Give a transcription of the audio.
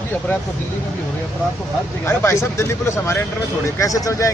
अपराध तो दिल्ली में भी हो रहे हैं, अपराध तो हर जगह। अरे भाई साहब, दिल्ली पुलिस हमारे अंडर में थोड़ी, कैसे चल जाएंगे?